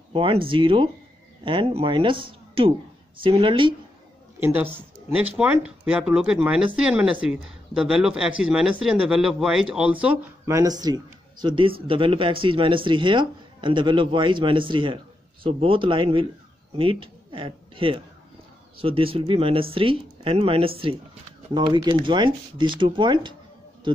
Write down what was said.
Point 0 and minus 2. Similarly, in the next point we have to locate minus 3 and minus 3. The value of x is minus 3 and the value of y is also minus 3. So this, the value of x is minus 3 here and the value of y is minus 3 here. So both line will meet at here. So this will be minus 3 and minus 3. Now we can join these 2 points. So